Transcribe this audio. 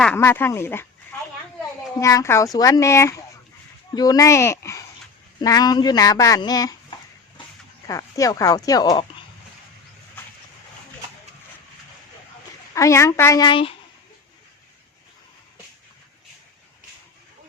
มาทางนี้แหละ ย่างเข้าสวนแน่ อยู่ใน นั่งอยู่หน้าบ้านแน่ ค่ะ เที่ยวเข้าเที่ยวออก เอาหยังตาใหญ่